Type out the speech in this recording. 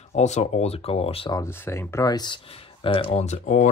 Also, all the colors are the same price. On the